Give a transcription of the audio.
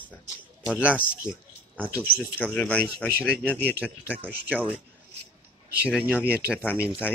Podlaskie. A tu wszystko, proszę Państwa, średniowiecze, tutaj kościoły średniowiecze pamiętają.